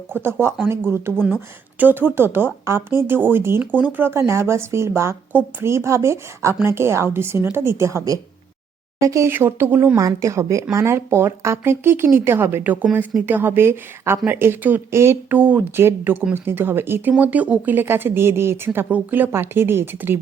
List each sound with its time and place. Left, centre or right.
0.1 s a woman's voice: right
3.6 s speech: right
4.1 s a woman's voice: right
5.3 s speech: right
5.6 s a woman's voice: right
9.3 s a woman's voice: right
10.0 s a woman's voice: right
12.7 s a woman's voice: right
15.4 s speech: right
15.8 s a woman's voice: right